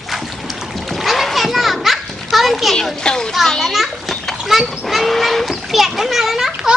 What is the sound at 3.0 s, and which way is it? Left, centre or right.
Speech, centre.